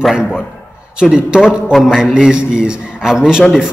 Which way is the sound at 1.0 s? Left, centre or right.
Centre.